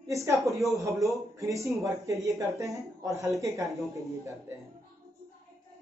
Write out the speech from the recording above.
इसका प्रयोग हम लोग फिनिशिंग वर्क के लिए करते हैं और हल्के कार्यों के लिए करते हैं।